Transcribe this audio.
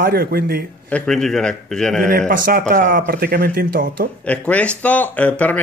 E quindi viene passata praticamente in toto. E questo permette.